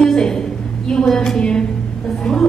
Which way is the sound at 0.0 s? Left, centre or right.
Centre.